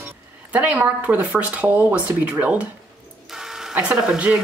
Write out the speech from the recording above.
Then I marked where the first hole was to be drilled. I set up a jig.